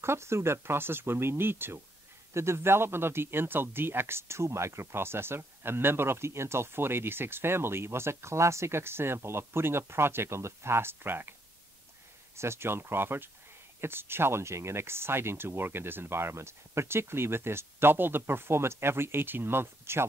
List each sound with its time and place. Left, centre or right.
0.0 s speech: right
12.4 s speech: right